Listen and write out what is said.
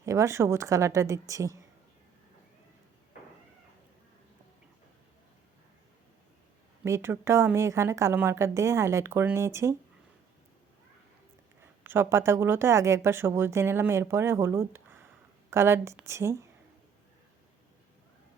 এবার সবুজ কালারটা দিচ্ছি। বিটরুটটাও আমি এখানে কালো মার্কার দিয়ে হাইলাইট করে নিয়েছি। সব পাতাগুলোতে আগে একবার সবুজ দিয়ে নিলাম, এরপরে হলুদ কালার দিচ্ছি।